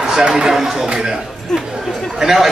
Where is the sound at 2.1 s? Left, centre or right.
Centre.